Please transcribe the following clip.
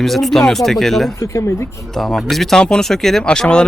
Elimize tutamıyoruz tek elle. Sökemedik. Tamam. Biz bir tamponu sökelim. Aşamalarını.